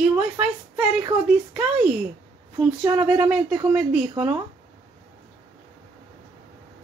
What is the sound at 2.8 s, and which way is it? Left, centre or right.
Speech, centre.